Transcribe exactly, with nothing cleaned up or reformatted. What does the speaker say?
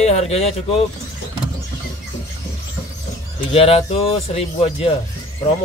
Harganya cukup tiga ratus ribu aja. Promo.